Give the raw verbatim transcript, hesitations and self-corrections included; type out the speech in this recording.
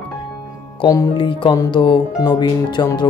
কমলিকন্দ নবীন চন্দ্র।